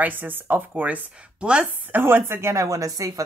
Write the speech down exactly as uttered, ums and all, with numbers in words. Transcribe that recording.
Prices, of course. Plus, once again, I want to say for